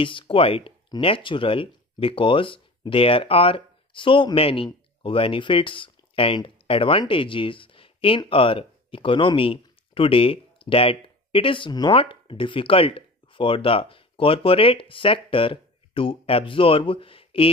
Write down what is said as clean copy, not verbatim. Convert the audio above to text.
Is quite natural because there are so many benefits and advantages in our economy today that it is not difficult for the corporate sector to absorb.